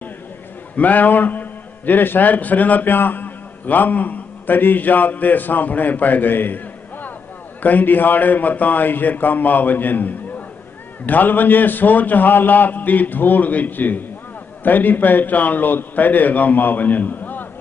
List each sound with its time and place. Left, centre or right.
0.7 s a man's voice: left